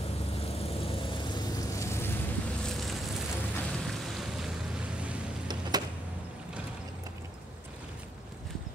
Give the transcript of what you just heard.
(no speech)